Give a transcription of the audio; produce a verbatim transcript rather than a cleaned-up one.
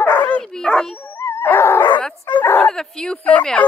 Hi, baby. So that's one of the few females.